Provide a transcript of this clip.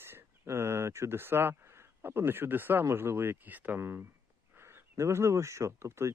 чудеса, або не чудеса, можливо, якісь там. Неважливо що. Тобто.